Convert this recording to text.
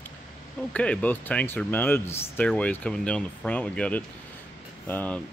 Okay, both tanks are mounted. The stairway is coming down the front. We got it.